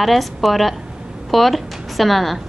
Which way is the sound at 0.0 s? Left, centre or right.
Centre.